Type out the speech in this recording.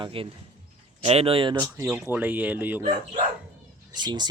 Akin. Ayun o, yun o, yung kulay yellow yung singsing.